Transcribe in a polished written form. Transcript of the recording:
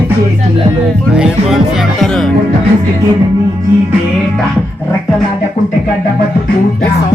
చేతులలో iPhone centre. పుట్టుకేన నీకీ వేట, రెక్కలాడకుంటే గడవదు పూట.